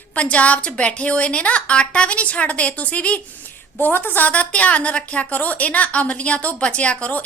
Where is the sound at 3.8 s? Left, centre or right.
Left.